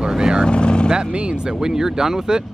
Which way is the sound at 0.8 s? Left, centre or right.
Right.